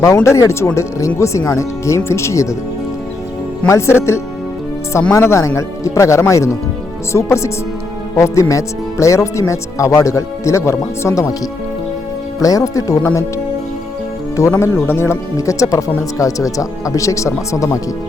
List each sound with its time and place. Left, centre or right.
0.0 s speech: left
3.7 s speech: left
12.4 s speech: left
14.4 s speech: left